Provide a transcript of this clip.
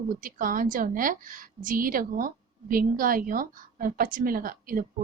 ஊற்றி காஞ்சோடனே ஜீரகம், வெங்காயம், பச்சை மிளகாய் இதை.